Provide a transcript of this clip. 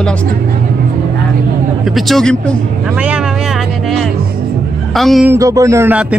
Lang stick. Pipitsugin pa. Mamaya, mamaya, ano na yan. Ang governor natin.